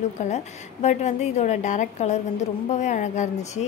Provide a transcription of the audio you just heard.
Blue colour. But வந்து இதோட direct colour வந்து ரொம்பவே அழகாக இருந்துச்சு.